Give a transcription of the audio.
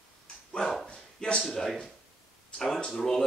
Well, yesterday I went to the Royal